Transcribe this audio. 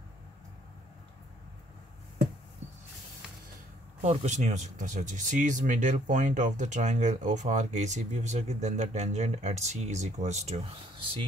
और कुछ नहीं हो सकता sir ji. C is middle point of the triangle of arc ACB of circle, then the tangent at C is equals to C।